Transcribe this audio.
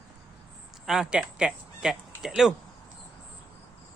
อ่ะแกะแกะแกะแกะเร็ว